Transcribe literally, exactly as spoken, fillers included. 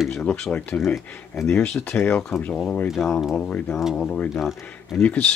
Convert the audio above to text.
It looks like to me. And here's the tail, comes all the way down, all the way down, all the way down. And you can